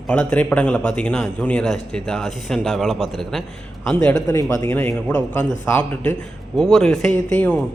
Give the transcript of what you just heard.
பல திரைப்படங்களை பார்த்தீங்கன்னா ஜூனியர் அசிஸ்டண்ட்டாக வேலை பார்த்துருக்குறேன். அந்த இடத்துலையும் பார்த்தீங்கன்னா எங்கள் கூட உட்காந்து சாப்பிட்டுட்டு ஒவ்வொரு விஷயத்தையும்.